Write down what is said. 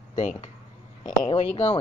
Think. Hey, where you going?